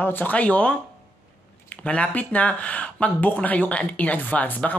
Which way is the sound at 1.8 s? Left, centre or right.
Left.